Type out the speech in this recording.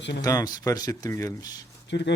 Tamam, sipariş ettim, gelmiş. Türk.